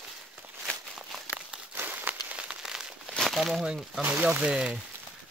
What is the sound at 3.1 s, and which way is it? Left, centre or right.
Speech, centre.